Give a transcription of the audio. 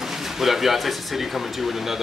What up, y'all? Texas City coming to you with another